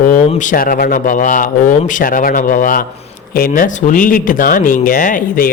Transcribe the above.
ஓம் சரவணபவா, ஓம் சரவணபவா என்ன சொல்லிட்டு தான் நீங்கள் இதை.